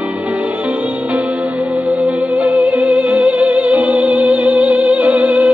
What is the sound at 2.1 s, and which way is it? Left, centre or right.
Music, right.